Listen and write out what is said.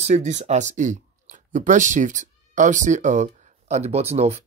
Save this as A. You press Shift, RCL, and the button of